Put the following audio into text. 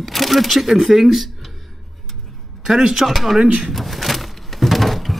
Couple of chicken things. Terry's chocolate orange.